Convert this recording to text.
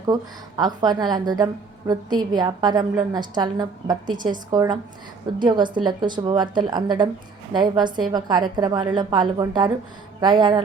ఆహ్వానాలు అందడం, వృత్తి వ్యాపారంలో నష్టాలను భర్తీ చేసుకోవడం, ఉద్యోగస్తులకు శుభవార్తలు అందడం, దైవ సేవ కార్యక్రమాలలో పాల్గొంటారు. ప్రయాణాలు.